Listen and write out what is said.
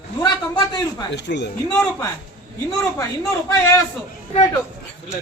195 ರೂಪಾಯಿ, 200 ರೂಪಾಯಿ, 200 ರೂಪಾಯಿ, 200 ರೂಪಾಯಿ. S rate.